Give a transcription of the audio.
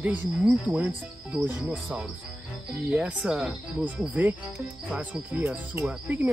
Desde muito antes dos dinossauros. E essa luz UV faz com que a sua pigmentação